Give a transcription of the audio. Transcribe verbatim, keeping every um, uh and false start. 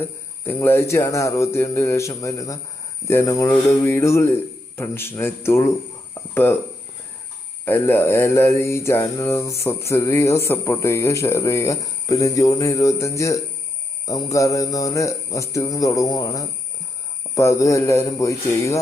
തിങ്കളാഴ്ചയാണ് അറുപത്തിരണ്ട് ലക്ഷം വരുന്ന ജനങ്ങളുടെ വീടുകളിൽ പെൻഷൻ എത്തുള്ളൂ. അപ്പോൾ എല്ലാ എല്ലാവരും ഈ ചാനൽ ഒന്ന് സബ്സ്ക്രൈബ് ചെയ്യുക, സപ്പോർട്ട് ചെയ്യുക, ഷെയർ ചെയ്യുക. പിന്നെ ജൂൺ ഇരുപത്തഞ്ച് നമുക്കറിയുന്ന പോലെ മസ്റ്ററിങ് തുടങ്ങുവാണ്. അപ്പോൾ അതും എല്ലാവരും പോയി ചെയ്യുക.